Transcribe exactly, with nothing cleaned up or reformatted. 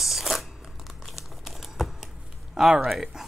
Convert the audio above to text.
All right.